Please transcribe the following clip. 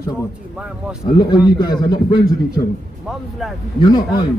Each other. A lot of you guys are not friends with each other. You're not, are you?